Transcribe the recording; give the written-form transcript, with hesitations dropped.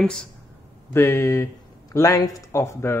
The length of the